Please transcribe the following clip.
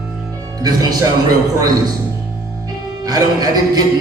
This is gonna sound real crazy. I didn't get